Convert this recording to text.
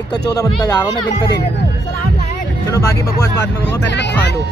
का 14 बनता जा रहा हूँ मैं दिन पे दिन। चलो बाकी बकवास बाद में करूँगा, पहले मैं खा लूँ।